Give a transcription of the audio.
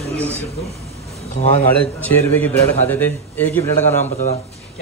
वहाँ 6.5 रुपये की ब्रेड खाते थे, एक ही ब्रेड का नाम पता था।